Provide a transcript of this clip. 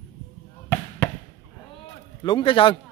Lúng cái sân.